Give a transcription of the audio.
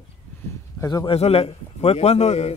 Eso fue cuando...